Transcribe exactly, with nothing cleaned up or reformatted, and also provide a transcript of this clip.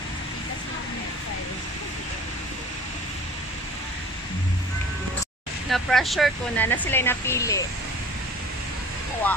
Na-pressure ko na na sila napili. Wow.